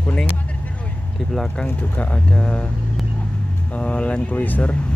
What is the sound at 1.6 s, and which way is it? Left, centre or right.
Speech, left.